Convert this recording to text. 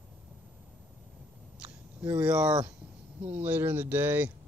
Here we are, a little later in the day.